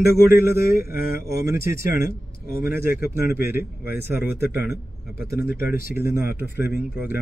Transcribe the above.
എന്റെ കൂടെയുള്ളത് ഓമന ചേച്ചിയാണ്. ഓമന ജേക്കബ് എന്നാണ് പേര്. വയസ്സ് 68 ആണ്. പത്തനംതിട്ട ഡിസ്ട്രിക്റ്റിൽ നിന്ന് art of living programme.